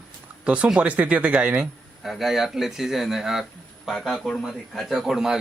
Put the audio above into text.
તો શું પરિસ્થિતિ હતી ગાયની? આ ગાય આટલેથી છે ને આ પાકા કોળમાંથી કાચા કોળમાં.